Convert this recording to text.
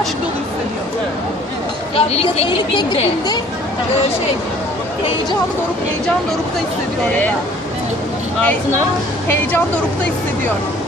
Aşk dolu hissediyor. Evlilik Ya da evlilik teklifinde. Teklifinde şey heyecan dorukta hissediyor ya da. Altına Heyecan dorukta hissediyor.